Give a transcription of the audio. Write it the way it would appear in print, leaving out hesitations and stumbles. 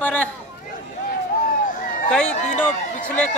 पर कई दिनों पिछले।